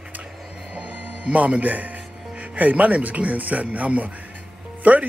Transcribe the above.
Mom and Dad. Hey, my name is Glenn Sutton. I'm a 30